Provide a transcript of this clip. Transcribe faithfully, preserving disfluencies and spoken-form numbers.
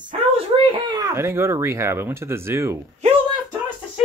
How was rehab? I didn't go to rehab. I went to the zoo. You left us to see.